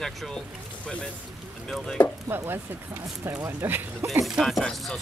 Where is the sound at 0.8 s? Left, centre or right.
Centre.